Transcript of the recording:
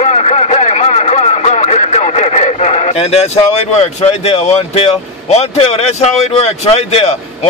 And that's how it works right there. One pill, one pill. That's how it works right there.